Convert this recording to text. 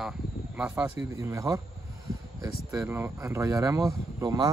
Más fácil y mejor. Lo enrollaremos lo más.